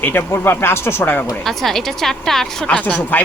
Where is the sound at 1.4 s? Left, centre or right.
Centre.